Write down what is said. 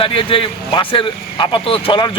দাঁড়িয়ে যে বাসের আপাতত চলার।